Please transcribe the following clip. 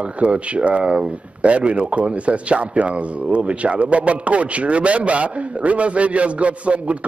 Coach Edwin Okon. He says champions will be champions. But Coach, remember, Rivers Angels got some good